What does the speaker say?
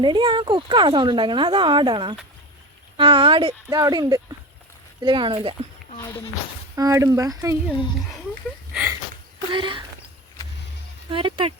എടി, ആ കൊക്കാണോ സൗണ്ട് ഉണ്ടാക്കണ? അത് ആടാണോ? ആ ആട് ഇത് അവിടെ ഉണ്ട്, ഇതിൽ കാണൂല. ആടുമ്പ. അയ്യോ, ആരാ ആരെ?